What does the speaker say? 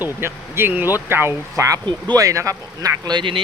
สูบเนี่ยยิ่งรถเก่าฝาผุด้วยนะครับ หนักเลยทีนี้